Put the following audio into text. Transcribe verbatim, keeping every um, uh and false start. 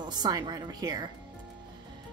Little sign right over here.